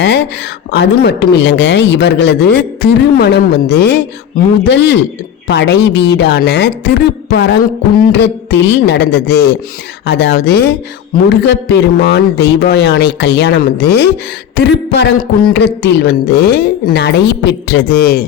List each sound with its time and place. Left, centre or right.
0.7 s a woman's voice: left